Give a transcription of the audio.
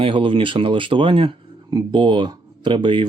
Найголовніше налаштування, бо треба її.